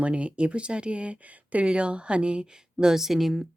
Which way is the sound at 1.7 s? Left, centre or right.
Right.